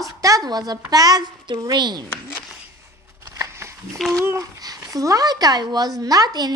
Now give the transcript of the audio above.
That was a bad dream. Fly Guy was not in.